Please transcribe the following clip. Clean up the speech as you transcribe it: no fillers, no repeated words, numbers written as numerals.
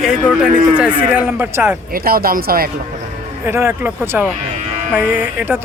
এই গরুটা নিতে চাই, সিরিয়াল নাম্বার 4। এটাও দাম চাওয়া 1 লক্ষ টাকা। এটাও 1 লক্ষ চাওয়া। ভাই, এটা।